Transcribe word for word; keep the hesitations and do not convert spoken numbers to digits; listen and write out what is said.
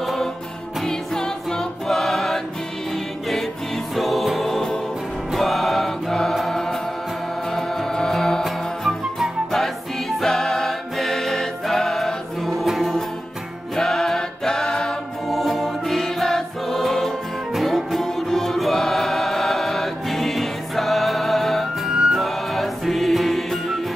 Kizozo kwandi ngetizo wanga. Mpasi zame zazo yatambudila zo mu kululwakisa kwasi.